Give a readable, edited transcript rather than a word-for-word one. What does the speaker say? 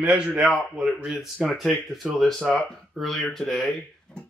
Measured out what it's going to take to fill this up earlier today.